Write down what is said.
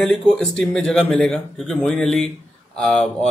अली को इस टीम में जगह मिलेगा क्योंकि मोइन अली और